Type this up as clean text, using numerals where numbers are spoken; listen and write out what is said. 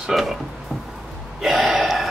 So, yeah.